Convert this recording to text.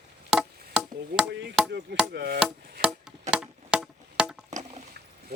O gumayı iyi ki dökmüşüz ha.